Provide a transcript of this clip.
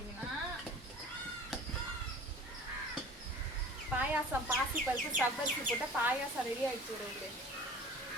பாயாசம் பாசி பருப்பு சவ்வரிசி போட்டால் பாயாசம் ரெடி ஆயிடுச்சு உறவுகளே.